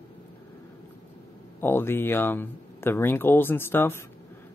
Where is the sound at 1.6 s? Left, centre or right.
Centre.